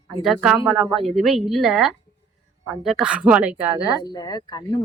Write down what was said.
மஞ்சக்காமலை எதுவுமே இல்லை. மஞ்சக்காமலைக்காக இல்ல கண்ணு.